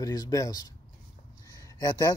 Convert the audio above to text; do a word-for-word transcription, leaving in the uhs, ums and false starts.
Best. At that